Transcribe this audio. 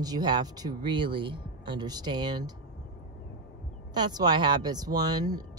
You have to really understand. That's why habits 1,